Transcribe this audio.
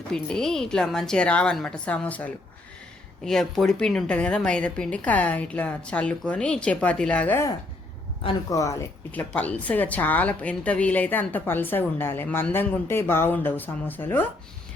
పిండి ఇట్లా మంచిగా రావన్నమాట సమోసాలు. ఇక పొడి పిండి ఉంటుంది కదా, మైదా పిండి ఇట్లా చల్లుకొని చపాతీలాగా అనుకోవాలి. ఇట్లా పల్సగా చాలా ఎంత వీలైతే అంత పల్సగా ఉండాలి, మందంగా ఉంటే బాగుండవు సమోసాలు.